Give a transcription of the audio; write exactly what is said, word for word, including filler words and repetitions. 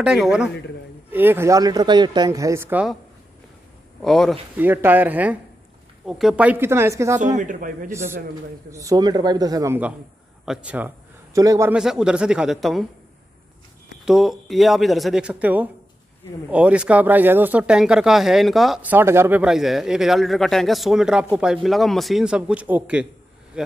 Tank होगा ना, एक हज़ार लीटर का ये टैंक है इसका। और ये टायर है। ओके, पाइप कितना है इसके साथ में? सौ मीटर पाइप है जी, दस एम एम का इसके साथ। सौ मीटर पाइप दस एम एम का। अच्छा चलो एक बार मैं इसे उधर से दिखा देता हूँ। तो ये आप इधर से देख सकते हो। और इसका प्राइस है दोस्तों, टैंकर का है इनका साठ हज़ार रुपये प्राइस है। एक हज़ार लीटर का टैंक है, सौ मीटर आपको पाइप मिलेगा, मशीन सब कुछ ओके।